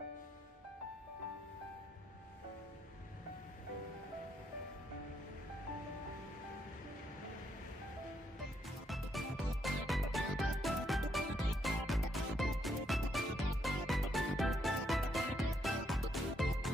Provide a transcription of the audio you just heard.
(no speech)